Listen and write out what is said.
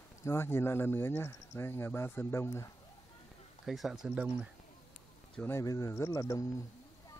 Rồi, nhìn lại lần nữa nhá. Đây, ngã ba Sơn Đông này, khách sạn Sơn Đông này. Chỗ này bây giờ rất là đông.